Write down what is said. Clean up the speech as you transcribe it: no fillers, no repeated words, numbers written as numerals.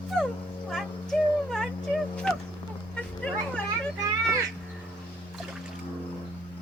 One, two, one, two, one, two, one, two.